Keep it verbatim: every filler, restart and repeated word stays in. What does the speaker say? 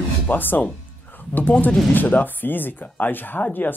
Preocupação. Do ponto de vista da física, as radiações